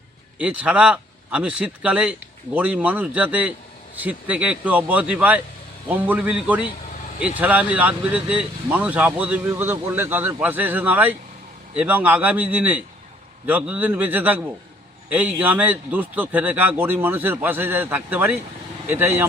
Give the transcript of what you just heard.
এছাড়া আমি শীতকালে গরিব মানুষ যাতে শীত থেকে একটু অব্যাহতি পায় কম্বল বিলি করি। এছাড়া আমি রাত বিরেতে মানুষ আপদে বিপদে পড়লে তাদের পাশে এসে দাঁড়াই এবং আগামী দিনে যতদিন বেঁচে থাকবো এই গ্রামে দুস্থ খেটে খাওয়া গরিব মানুষের পাশে যাতে থাকতে পারি, এটাই।